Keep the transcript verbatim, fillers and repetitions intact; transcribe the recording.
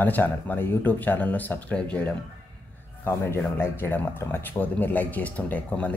మన ఛానల్ మన యూట్యూబ్ ఛానల్ను సబ్స్క్రైబ్ చేయడం, కామెంట్ చేయడం, లైక్ చేయడం మాత్రం మర్చిపోవద్దు. మీరు లైక్ చేస్తుంటే ఎక్కువ మంది.